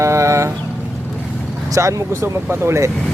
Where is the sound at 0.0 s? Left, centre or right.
Right.